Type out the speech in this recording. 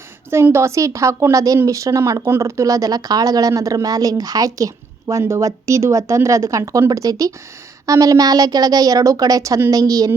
So ಹಿಂಗೆ ದೋಸೆ ಹಿಟ್ಟು ಹಾಕ್ಕೊಂಡು ಅದೇನು ಮಿಶ್ರಣ ಮಾಡ್ಕೊಂಡಿರ್ತೀವಲ್ಲ, ಅದೆಲ್ಲ ಕಾಳುಗಳನ್ನು ಅದ್ರ ಮ್ಯಾಲೆ ಹಿಂಗೆ ಹಾಕಿ ಒಂದು ಒತ್ತಿದ್ವು ಅಂತಂದ್ರೆ ಅದಕ್ಕೆ ಅಂಟ್ಕೊಂಡು ಬಿಡ್ತೈತಿ. ಆಮೇಲೆ ಮ್ಯಾಲೆ ಕೆಳಗೆ ಎರಡೂ ಕಡೆ ಚಂದಂಗಿ ಎಣ್ಣೆ.